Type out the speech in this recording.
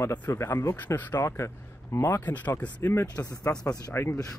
Dafür. Wir haben wirklich eine starke Marke, ein starkes Image. Das ist das, was ich eigentlich